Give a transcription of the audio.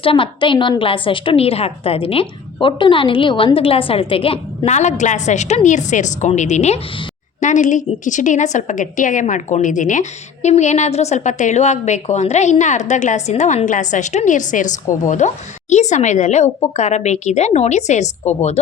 ಮತ್ತೆ ಇನ್ನೊಂದು ಗ್ಲಾಸಷ್ಟು ನೀರು ಹಾಕ್ತಾಯಿದ್ದೀನಿ. ಒಟ್ಟು ನಾನಿಲ್ಲಿ ಒಂದು ಗ್ಲಾಸ್ ಅಳತೆಗೆ 4 ಗ್ಲಾಸಷ್ಟು ನೀರು ಸೇರಿಸ್ಕೊಂಡಿದ್ದೀನಿ. ನಾನಿಲ್ಲಿ ಕಿಚಡಿನ ಸ್ವಲ್ಪ ಗಟ್ಟಿಯಾಗೇ ಮಾಡ್ಕೊಂಡಿದ್ದೀನಿ. ನಿಮಗೇನಾದರೂ ಸ್ವಲ್ಪ ತೆಳುವಾಗಬೇಕು ಅಂದರೆ ಇನ್ನೂ ಅರ್ಧ ಗ್ಲಾಸಿಂದ ಒಂದು ಗ್ಲಾಸಷ್ಟು ನೀರು ಸೇರಿಸ್ಕೋಬೋದು. ಈ ಸಮಯದಲ್ಲೇ ಉಪ್ಪು ಖಾರ ಬೇಕಿದ್ರೆ ನೋಡಿ ಸೇರಿಸ್ಕೋಬೋದು.